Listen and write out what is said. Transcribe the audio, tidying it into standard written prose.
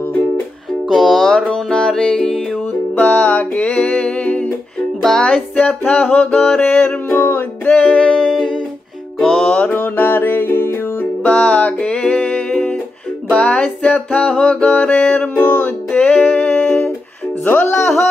করোনার এই উদ্বাগে বাইসা থাহো ঘরের মধ্যে, করোনার এই উদ্বাগে বাইসা থাহো ঘরের মধ্যে, জোলা।